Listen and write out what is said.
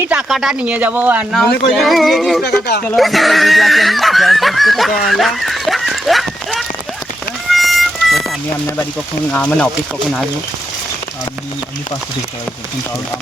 টাকাটা নিয়ে যাবো আর না মনে করে যেন দিয়ে দিস টাকাটা। চলো, আমরা দিয়ে আসি আমি। বলছি, আমি আপনার বাড়ি কখন, মানে অফিস কখন আসবো? আপনি 5টা থেকে আসবেন, কারণ।